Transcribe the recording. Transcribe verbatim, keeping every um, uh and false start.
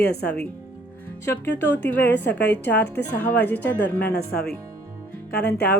असावी. शक्यतो ती वेळ सकाळी चार ते सहा वाजेच्या दरम्यान असावी, कारण त्या.